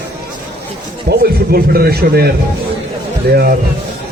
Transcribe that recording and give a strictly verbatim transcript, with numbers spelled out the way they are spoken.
পাউবোল football ফেডারেশনের player.